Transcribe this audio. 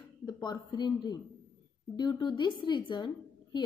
The porphyrin ring. Due to this reason, here.